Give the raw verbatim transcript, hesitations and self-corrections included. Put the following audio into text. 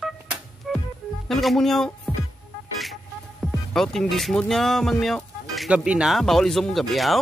Ano ka mo niya? Out in this mood niya man miyaw. Gabi na, bawal i-zoom gabi aw.